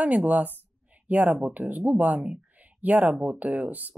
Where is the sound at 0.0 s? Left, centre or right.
Right.